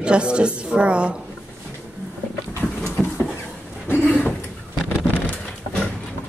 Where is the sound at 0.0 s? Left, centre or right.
Centre.